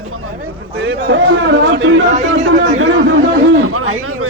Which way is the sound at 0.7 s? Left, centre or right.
Right.